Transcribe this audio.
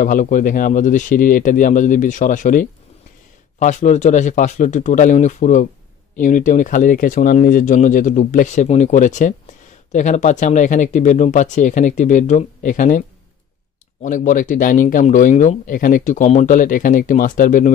ভালো করে দেখেন। আমরা যদি সিঁড়ি এটা দিয়ে আমরা যদি সরাসরি ফার্স্ট ফ্লোরে চলে আসি, ফার্স্ট ফ্লোরটি টোটালি উনি পুরো ইউনিটে উনি খালি রেখেছে ওনার নিজের জন্য, যেহেতু ডুপ্লেক্স শেপ উনি করেছে। তো এখানে পাচ্ছি আমরা এখানে একটি বেডরুম পাচ্ছি, এখানে একটি বেডরুম, এখানে অনেক বড় একটি dining cum drawing room, এখানে একটি কমন টয়লেট, এখানে একটি মাস্টার বেডরুম।